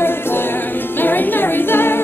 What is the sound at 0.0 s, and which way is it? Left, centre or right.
Music, left.